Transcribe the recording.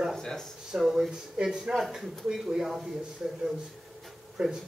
Yes. So it's not completely obvious that those principles.